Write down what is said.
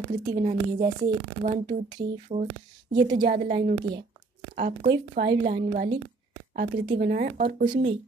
आकृति बनानी है, जैसे 1 2 3 4, ये तो ज़्यादा लाइनों की है। आप कोई 5 लाइन वाली आकृति बनाएं और उसमें।